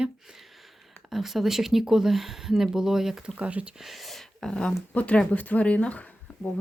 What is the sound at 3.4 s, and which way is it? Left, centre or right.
Speech, right.